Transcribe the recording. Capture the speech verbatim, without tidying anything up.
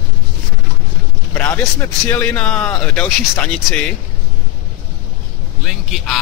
Právě jsme přijeli na další stanici. Linky A.